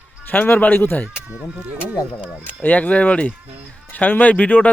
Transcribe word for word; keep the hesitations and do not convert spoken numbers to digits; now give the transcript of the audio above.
শামীমের বাড়ি কোথায়? এই এক জায়গায় বাড়ি। শামীম ভাই, ভিডিওটা।